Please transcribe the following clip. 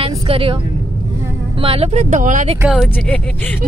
Dance କରିବ। ମାଲ ପୁରା ଧଳା ଦେଖାଯାଉଛି।